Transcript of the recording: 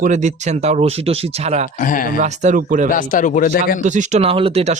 করে দিচ্ছেন, তাও রশি টসি ছাড়া, একদম রাস্তার উপরে ভাই। রাস্তার উপরে দেখেন। শান্তশিষ্ট না হলে তো এটা।